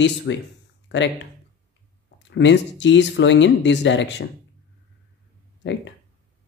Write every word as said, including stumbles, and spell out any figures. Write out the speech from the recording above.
This way, correct? Means chi is flowing in this direction, right?